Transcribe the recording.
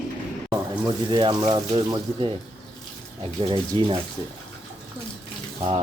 এই মসজিদে, আমাদের মসজিদে এক জায়গায় জিন আছে। হ্যাঁ।